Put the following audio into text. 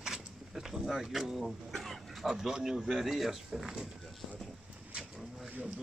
Στον Άγιο Αντώνιο Βερίας φέτος. Τον Άγιο.